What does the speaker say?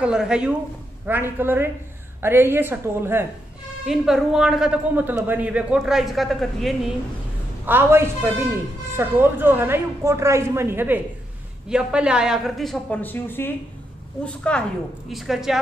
Colour है you, Rani colour है। अरे ये स्टोल है, इन पर रुआण का तो कोई मतलब नहीं है बे, कोटराइज का तो कतिए नहीं आवा इस पर भी नहीं। स्टोल जो है ना, यू कोटराइज में नहीं है बे, या पहले आया करती सपन सी उसी, उसका है यो। इसका चार।